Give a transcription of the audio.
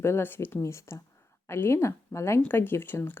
Любила світ міста. Аліна – маленька дівчинка.